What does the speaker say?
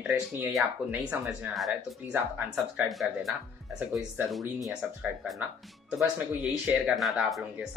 Interest नहीं है या आपको नहीं समझ में आ रहा है तो प्लीज़ आप अनसब्सक्राइब कर देना, ऐसा कोई ज़रूरी नहीं है सब्सक्राइब करना। तो बस मेरे को यही शेयर करना था आप लोगों के साथ।